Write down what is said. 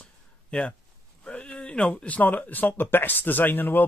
Yeah, you know, it's not the best design in the world.